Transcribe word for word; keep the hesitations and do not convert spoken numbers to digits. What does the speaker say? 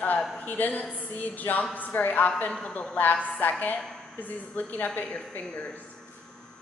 Up. He doesn't see jumps very often till the last second because he's looking up at your fingers.